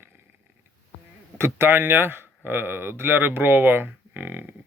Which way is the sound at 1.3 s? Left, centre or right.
Right.